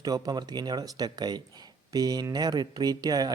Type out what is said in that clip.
Stop അമർത്തി കഴിഞ്ഞാൽ അവിടെ സ്റ്റക്കായി. പിന്നെ റിട്രീറ്റ്.